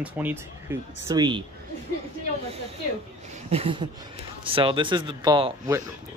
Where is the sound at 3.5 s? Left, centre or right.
Right.